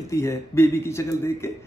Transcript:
है बेबी की शक्ल देख के।